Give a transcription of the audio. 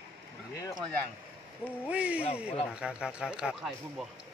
คนละอย่าง โอ้ย คักคักคักคัก ไข่พุ่นบ่